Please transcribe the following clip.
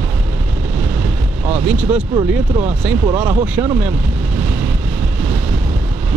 Ó, 22 por litro, ó, 100 por hora, arrochando mesmo.